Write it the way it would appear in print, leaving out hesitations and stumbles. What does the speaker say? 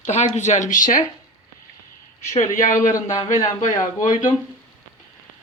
Daha güzel bir şey. Şöyle yağlarından veren bayağı koydum.